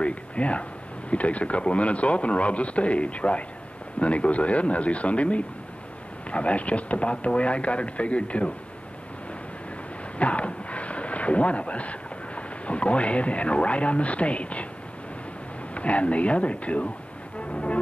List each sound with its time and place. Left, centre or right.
0.0 s speech: left
10.1 s speech: left
15.7 s speech: left
17.5 s music: left